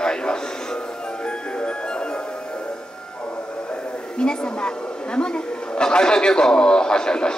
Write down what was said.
います。皆様、まもなく快速急行発車いたし